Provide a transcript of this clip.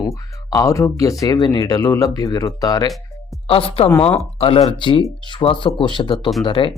ಆರೋಗ್ಯ ಸೇವೆ ನೀಡಲು ಲಭ್ಯವಿರುತ್ತಾರೆ. ಅಸ್ತಮಾ, ಅಲರ್ಜಿ, ಶ್ವಾಸಕೋಶದ ತೊಂದರೆ.